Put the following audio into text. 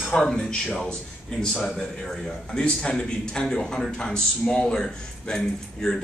Carbonate shells inside that area. And these tend to be 10 to 100 times smaller than your